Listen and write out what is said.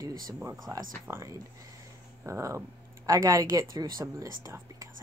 Do some more classifying. I gotta get through some of this stuff because